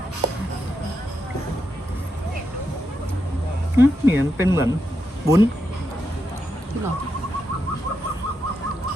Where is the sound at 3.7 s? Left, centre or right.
Centre.